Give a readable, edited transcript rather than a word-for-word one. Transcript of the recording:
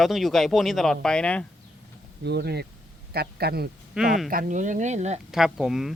เราต้องอยู่กับไอ้พวกนี้ตลอดไปนะ อยู่ในกัดกันตอดกันอยู่อย่างนี้แหละ ครับผม